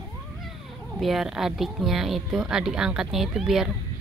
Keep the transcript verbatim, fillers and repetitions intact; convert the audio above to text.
Biar adiknya itu, adik angkatnya itu biar.